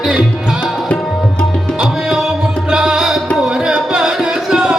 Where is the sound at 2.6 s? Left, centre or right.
Centre.